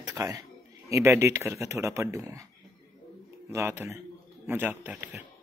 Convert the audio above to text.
का है, ये एडिट करके थोड़ा पढ़ूंगा रात ने, मजाक तट के।